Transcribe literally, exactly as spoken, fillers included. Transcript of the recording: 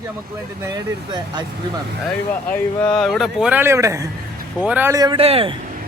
നമുക്ക് വേണ്ടി നേടിയെടുത്ത ഐസ്ക്രീമാണ്. അയ്വ അയ്വ, എവിടെ പോരാളി? എവിടെ പോരാളി? എവിടെ?